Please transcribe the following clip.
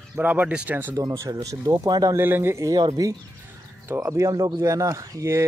बराबर डिस्टेंस दोनों साइडों से। दो पॉइंट हम ले लेंगे ए और बी। तो अभी हम लोग जो है ना ये।